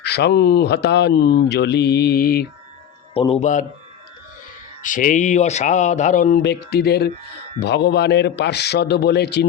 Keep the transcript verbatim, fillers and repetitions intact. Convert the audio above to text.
সংহতাঞ্জলি। অনুবাদ: সেই অসাধারণ ব্যক্তিদের ভগবানের পার্ষদ বলে।